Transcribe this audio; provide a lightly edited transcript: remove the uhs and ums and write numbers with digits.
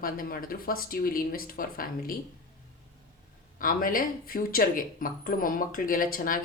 ಸಂಪಾದನೆ ಮಾಡಿದ್ರು first you will invest for family. ಆಮೇಲೆ ಫ್ಯೂಚರ್ಗೆ ಮಕ್ಕಳು ಮೊಮ್ಮಕ್ಕಳಿಗೆಲ್ಲ ಚೆನ್ನಾಗಿ.